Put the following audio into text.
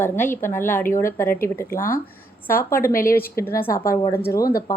பாருங்கள், இப்போ நல்லா அடியோடு பிரட்டி விட்டுக்கலாம். சாப்பாடு மேலேயே வச்சுக்கிட்டுனா சாப்பாடு உடஞ்சிரும். இந்த.